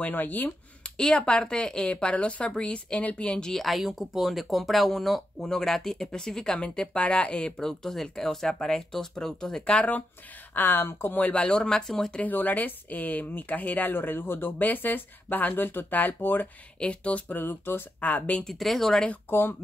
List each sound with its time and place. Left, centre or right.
0.0 s speech: left
0.8 s speech: centre
3.4 s speech: centre
10.5 s speech: left
11.3 s speech: centre
12.3 s speech: left
15.9 s speech: left
16.8 s speech: left
17.3 s speech: left
18.4 s speech: centre